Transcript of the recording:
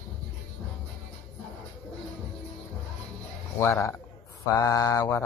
Wara faa wara.